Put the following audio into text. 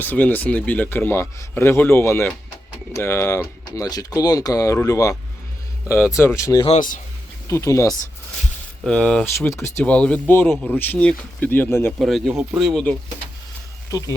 Винесений біля керма, регульоване значить, колонка рульова, це ручний газ. Тут у нас швидкості валу відбору, ручник, під'єднання переднього приводу. Тут у